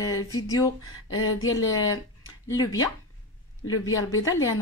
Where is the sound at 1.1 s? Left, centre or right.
Left.